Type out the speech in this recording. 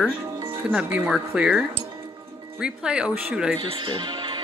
Could not be more clear. Replay? Oh shoot, I just did.